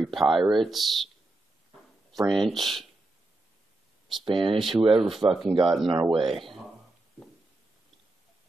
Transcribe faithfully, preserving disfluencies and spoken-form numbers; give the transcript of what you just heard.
Pirates, French, Spanish, whoever fucking got in our way.